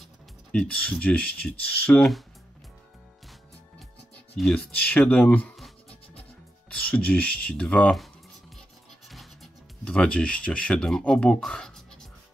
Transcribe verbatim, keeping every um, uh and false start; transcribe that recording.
I trzydzieści trzy. Jest siedem, trzydzieści dwa, dwadzieścia siedem obok.